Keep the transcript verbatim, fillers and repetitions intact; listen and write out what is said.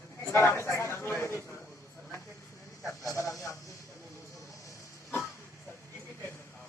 ওনাকে শুনে নিই, তারপর।